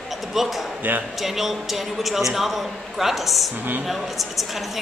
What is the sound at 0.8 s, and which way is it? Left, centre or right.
Speech, right.